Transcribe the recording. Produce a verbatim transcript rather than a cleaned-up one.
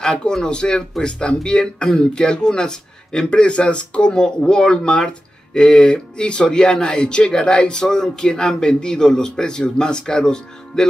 A conocer pues también que algunas empresas como Walmart eh, y Soriana Echegaray son quien han vendido los precios más caros de